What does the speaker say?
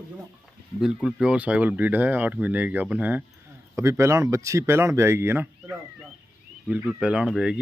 बिल्कुल pure Sahiwal breed है, 8 महीने की गाभन है। अभी पहलान बच्ची पहलान भी आएगी है ना? बिल्कुल पहलान भी आएगी।